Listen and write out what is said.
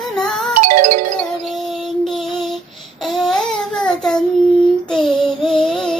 ना करेंगे ऐ वतन तेरे।